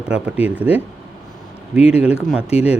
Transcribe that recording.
Property இருக்குது. வீடுகளுக்கு மத்தியிலே.